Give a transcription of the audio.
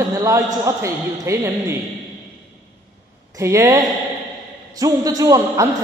Lai chu a theihnghilh thei ngem ni? Thei e, chungte chuan an.